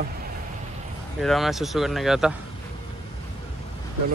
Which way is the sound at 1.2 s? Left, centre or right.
Centre.